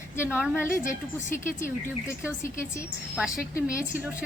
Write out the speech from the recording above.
যে নর্মালি যেটুকু শিখেছি ইউটিউব দেখেও শিখেছি, পাশে একটি মেয়ে ছিল, সে।